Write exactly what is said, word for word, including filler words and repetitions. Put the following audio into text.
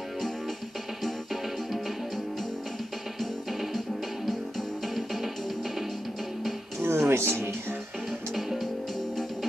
Let me see.